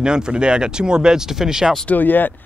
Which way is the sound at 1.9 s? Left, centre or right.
Left.